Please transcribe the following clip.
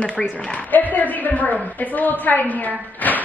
The freezer now. If there's even room. It's a little tight in here.